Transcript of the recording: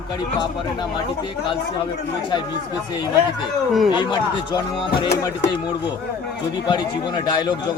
গাড়ি পা পারে না মাটিতে, কালসে হবে পুড়ে ছাই মিশবে সে এই মাটিতে। এই মাটিতে জন্ম আমার, এই মাটিতেই মরবো। যদি পারি জীবনে ডায়লগ।